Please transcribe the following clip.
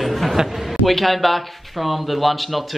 We came back from the lunch not too